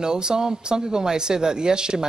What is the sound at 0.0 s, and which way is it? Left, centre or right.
Speech, right.